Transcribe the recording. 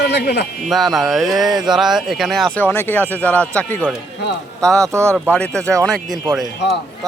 না না, এই যে যারা এখানে আছে, অনেকেই আছে যারা চাকরি করে, তারা তো আর বাড়িতে যায় অনেক দিন পরে।